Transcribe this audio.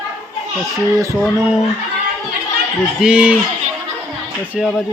પછી સોનુ, રિદ્ધિ, પછી આ બાજુ.